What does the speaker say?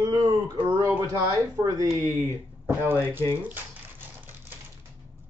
Luc Robitaille for the LA Kings.